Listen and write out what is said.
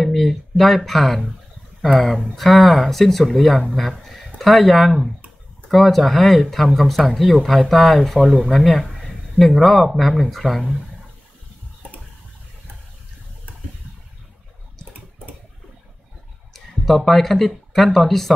มีได้ผ่าน ค่าสิ้นสุดหรือยังนะครับ ถ้ายัง ก็จะให้ทำคำสั่งที่อยู่ภายใต้ for loop นั้นเนี่ย1รอบนะครับ1ครั้ง ต่อไปขั้นตอนที่